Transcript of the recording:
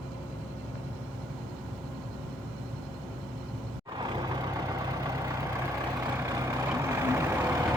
(no speech)